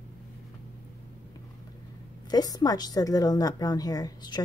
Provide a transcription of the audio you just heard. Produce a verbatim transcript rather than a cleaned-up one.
This much, said Little Nutbrown Hare, stretching.